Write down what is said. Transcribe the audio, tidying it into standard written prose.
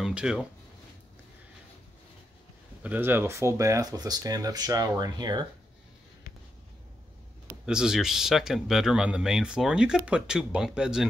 Room too. But it does have a full bath with a stand-up shower in here. This is your second bedroom on the main floor, and you could put two bunk beds in.